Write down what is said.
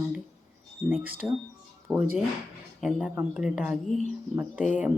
ನೋಡಿ, ನೆಕ್ಸ್ಟು ಪೂಜೆ ಎಲ್ಲ ಕಂಪ್ಲೀಟಾಗಿ ಮತ್ತೆ.